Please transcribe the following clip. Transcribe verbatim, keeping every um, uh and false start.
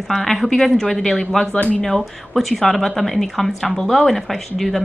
I hope you guys enjoyed the daily vlogs. Let me know what you thought about them in the comments down below and if I should do them.